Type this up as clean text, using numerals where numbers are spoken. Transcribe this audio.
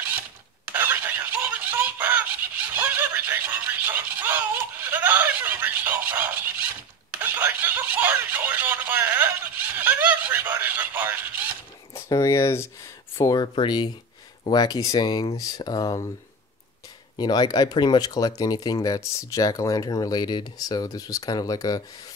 Everything is moving so fast, or is everything moving so slow, and I'm moving so fast? It's like there's a party going on in my head, and everybody's invited. So he has four pretty wacky sayings. You know, I pretty much collect anything that's jack-o'-lantern related, so this was kind of like a